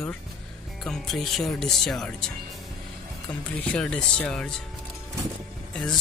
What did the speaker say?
Compressor discharge. Compressor discharge is